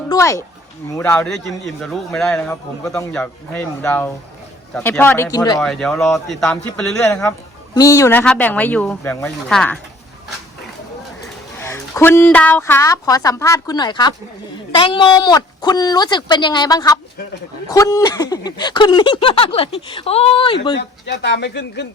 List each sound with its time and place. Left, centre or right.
0.1 s speech: centre
11.6 s speech: centre
20.7 s speech: left